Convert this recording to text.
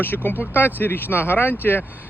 Комплектації, річна гарантія.